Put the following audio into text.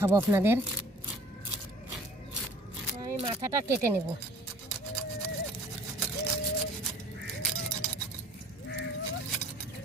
খাবো আপনাদের। আমি মাথাটা কেটে নেব।